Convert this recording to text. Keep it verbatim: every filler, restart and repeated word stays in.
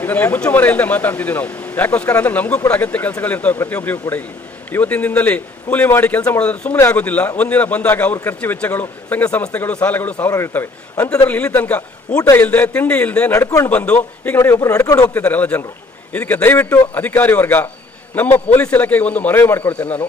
ಇದರಲ್ಲಿ ಮುಚ್ಚುಮರೆ ಇಲ್ಲದೆ ಮಾತಾಡ್ತಿದ್ದೀವಿ ನಾವು. ಯಾಕೋಸ್ಕರ ಅಂದ್ರೆ ನಮಗೂ ಕೂಡ ಅಗತ್ಯ ಕೆಲಸಗಳಿರ್ತವೆ ಪ್ರತಿಯೊಬ್ಬರಿಗೂ ಕೂಡ. ಇಲ್ಲಿ ಇವತ್ತಿನ ದಿನದಲ್ಲಿ ಕೂಲಿ ಮಾಡಿ ಕೆಲಸ ಮಾಡೋದ್ರೆ ಸುಮ್ಮನೆ ಆಗೋದಿಲ್ಲ. ಒಂದಿನ ಬಂದಾಗ ಅವ್ರ ಖರ್ಚು ವೆಚ್ಚಗಳು, ಸಂಘ ಸಂಸ್ಥೆಗಳು, ಸಾಲಗಳು ಸಾವಿರಾರು ಇರ್ತವೆ. ಅಂಥದ್ರಲ್ಲಿ ಇಲ್ಲಿ ತನಕ ಊಟ ಇಲ್ಲದೆ, ತಿಂಡಿ ಇಲ್ಲದೆ ನಡ್ಕೊಂಡು ಬಂದು ಈಗ ನೋಡಿ ಒಬ್ಬರು ನಡ್ಕೊಂಡು ಹೋಗ್ತಿದ್ದಾರೆ ಎಲ್ಲ ಜನರು. ಇದಕ್ಕೆ ದಯವಿಟ್ಟು ಅಧಿಕಾರಿ ವರ್ಗ, ನಮ್ಮ ಪೊಲೀಸ್ ಇಲಾಖೆಗೆ ಒಂದು ಮನವಿ ಮಾಡ್ಕೊಳ್ತೇನೆ ನಾನು.